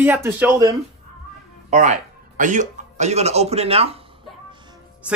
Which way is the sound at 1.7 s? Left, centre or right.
Centre.